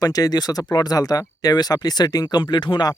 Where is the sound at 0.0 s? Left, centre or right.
Left.